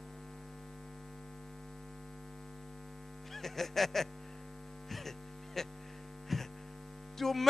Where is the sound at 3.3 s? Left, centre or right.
Centre.